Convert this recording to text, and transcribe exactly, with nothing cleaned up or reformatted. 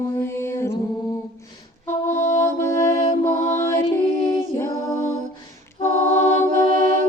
Миру. Аве Марія, Аве.